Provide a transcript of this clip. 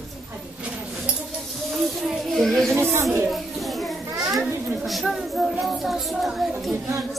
Shumë dhurata solle ti.